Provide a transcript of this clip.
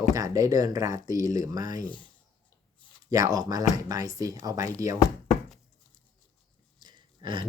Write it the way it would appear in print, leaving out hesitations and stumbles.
โอกาสได้เดินราตรีหรือไม่ อย่าออกมาหลายใบสิ เอาใบเดียว อ่ะ